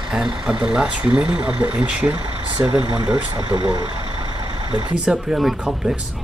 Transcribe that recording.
And are the last remaining of the ancient seven wonders of the world. The Giza Pyramid Complex